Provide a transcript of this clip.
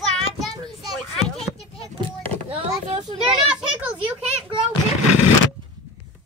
Grabbed them. He said, I take the pickles. No, they're not pickles. You can't grow pickles.